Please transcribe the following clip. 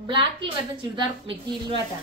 ബ്ലാക്കിൽ വരുന്ന ചുരിദാർ മെറ്റീരിയലുമായിട്ടാണ്.